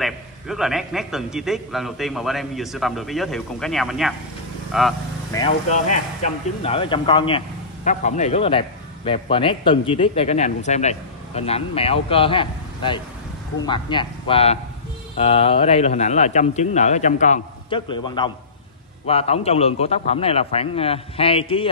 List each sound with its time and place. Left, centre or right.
0.0 s a man's voice: centre
5.3 s speech: centre